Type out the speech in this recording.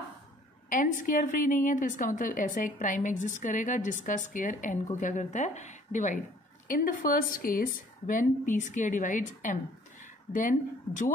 N square free नहीं है, तो इसका मतलब ऐसा एक प्राइम एग्जिस्ट करेगा जिसका स्क्वायर एन को क्या करता है, divide. In the first case when p square divides m, then जो